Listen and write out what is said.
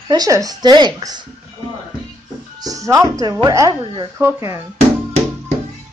This just stinks. What? Something, whatever you're cooking.